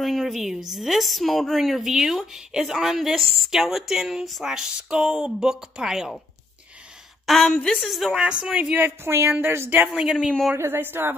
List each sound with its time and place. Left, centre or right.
0.0 s a woman's voice: centre
4.6 s speech: centre
7.2 s a woman's voice: centre
8.2 s speech: right
8.7 s a woman's voice: right
9.9 s speech: centre
10.6 s a woman's voice: right